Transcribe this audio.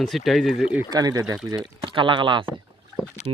সিটটা এই যে কানিতে দেখ, ওই যে কালা কালা আছে।